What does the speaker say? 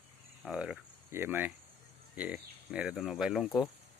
और ये मैं ये मेरे दोनों बैलों को।